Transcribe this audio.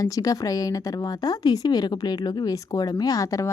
మంచిగా ఫ్రై అయిన తర్వాత తీసి వేరొక ప్లేట్లోకి వేసుకోవడమే. ఆ తర్వాత.